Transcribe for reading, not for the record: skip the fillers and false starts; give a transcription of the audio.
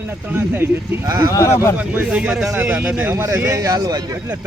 તણાતાય નથી. હા, અમારા ભગવાન કોઈ જગ્યાએ તણાતા નથી. અમારે છે એ હાલવા દો. એટલે.